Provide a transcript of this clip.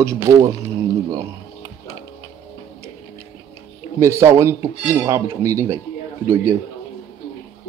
De boa. Começar o ano entupindo o rabo de comida, hein, velho? Que doideira.